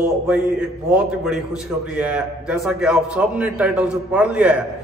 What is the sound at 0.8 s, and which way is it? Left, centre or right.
A man's voice, centre.